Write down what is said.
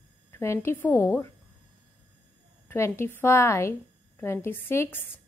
24, 25, 26.